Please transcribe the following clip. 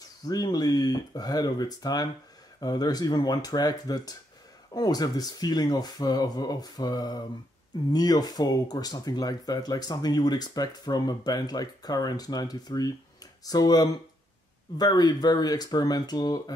Extremely ahead of its time. There's even one track that almost have this feeling of neofolk or something like that, like something you would expect from a band like Current 93. So very, very experimental.